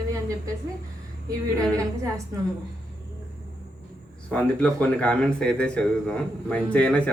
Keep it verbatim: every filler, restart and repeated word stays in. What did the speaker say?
అని చెప్పేసి ఈ వీడియో అయితే కనుక చేస్తున్నాము. సో అందులో కొన్ని కామెంట్స్ అయితే చదువుదాం, మంచి అయినా.